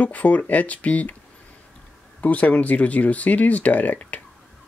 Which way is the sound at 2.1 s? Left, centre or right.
Left.